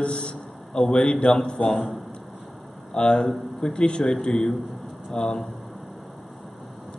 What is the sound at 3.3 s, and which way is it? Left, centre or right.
Speech, centre.